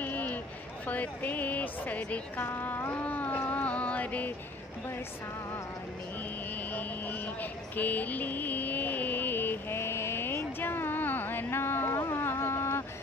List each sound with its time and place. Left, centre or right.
0.0 s a sound: centre
0.8 s speech: centre
6.5 s vehicle: centre